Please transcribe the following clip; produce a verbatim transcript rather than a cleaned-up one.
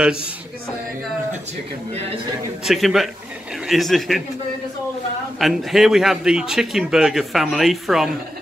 Chicken burger. Chicken burger. Chicken burger. Is it? Chicken burgers all around. And here we have the chicken burger family from.